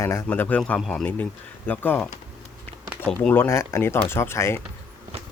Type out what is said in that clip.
นะ มันจะเพิ่มความหอมนิดนึง แล้วก็ ผงปรุงรสนะฮะ อันนี้ต่อชอบใช้